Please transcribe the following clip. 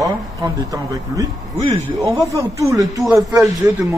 Prendre des temps avec lui. Oui, on va faire tout le tour Eiffel, je vais te montrer.